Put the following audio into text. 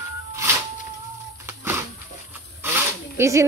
Easy.